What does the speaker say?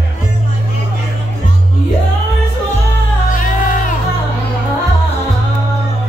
You're as